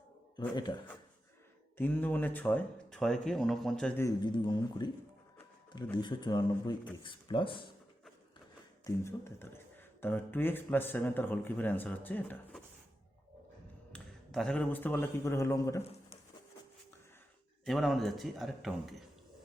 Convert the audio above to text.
এবার এটা 3 দুগুণে 6, 6কে 49 দিয়ে যদি গুণ করি তাহলে 294 এক্স প্লাস 343। তারপর 2x plus 7 তার হোল কিউবের অ্যান্সার হচ্ছে এটা। তো আশা করি বুঝতে পারলে কী করে হলো অঙ্কটা। এবার আমরা যাচ্ছি আরেকটা অঙ্কে।